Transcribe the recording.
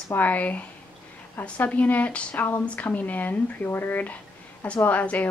Subunit albums coming in, pre-ordered, as well as